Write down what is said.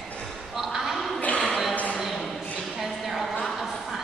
Well, I really love balloons because they're a lot of fun.